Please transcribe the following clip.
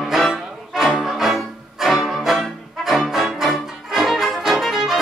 (no speech)